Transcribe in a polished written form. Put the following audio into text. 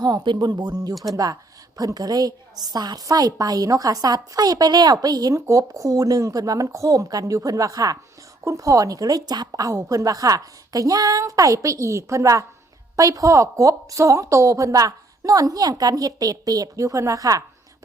ฮ้องเป็นบนๆ อยู่เพิ่นว่า เพิ่นก็เลยสาดไฟไปเนาะค่ะ สาดไฟไปแล้วไปเห็นกบคู่หนึ่งเพิ่นว่ามันโคมกันอยู่เพิ่นว่าค่ะ คุณพ่อนี่ก็เลยจับเอาเพิ่นว่าค่ะ ก็ย่างไต่ไปอีกเพิ่นว่า ไปพ้อกบสองโตเพิ่นว่า นอนเฮียงกันเฮ็ดเตดเปดอยู่เพิ่นว่าค่ะ